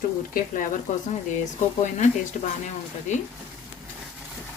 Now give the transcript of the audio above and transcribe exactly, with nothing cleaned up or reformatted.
ఊరికే ఫ్లేవర్ కోసం ఇది వేసుకోకపోయినా టేస్ట్ బాగానే ఉంటుంది.